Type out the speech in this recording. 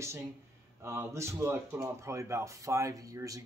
This wheel I put on probably about 5 years ago.